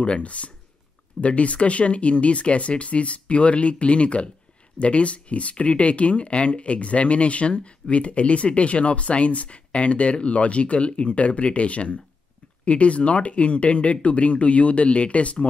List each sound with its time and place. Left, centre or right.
0.0 s speech: left